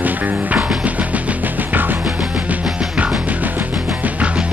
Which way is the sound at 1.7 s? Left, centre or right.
Right.